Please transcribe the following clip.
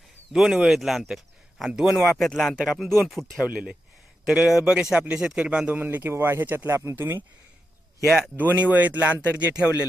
दोन वेळेतलं अंतर आणि दोन वाफ्यातलं अंतर आपण 2 फूट ठेवलेलं आहे. तर बरेचसे आपले शेतकरी बांधव म्हणले की बाबा, ह्याच्यातलं आपण तुम्ही ह्या दोन्ही वेळेतलं अंतर जे ठेवलेलं.